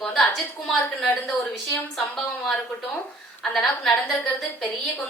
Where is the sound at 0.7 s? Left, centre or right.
Centre.